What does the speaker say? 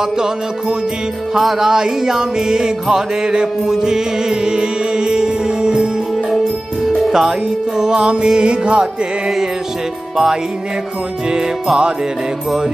রতন খুঁজি, হারাই আমি ঘরের পুঁজি। তাই তো আমি ঘাটে এসে পাইনে খুঁজে পারের করি।